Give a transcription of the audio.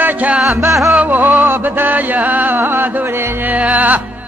Kember o bide ya dûrê.